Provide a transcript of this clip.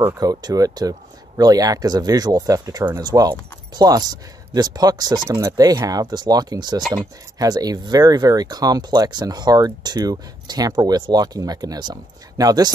Coat to it to really act as a visual theft deterrent as well. Plus, this puck system that they have, this locking system, has a very, very complex and hard to tamper with locking mechanism. Now, this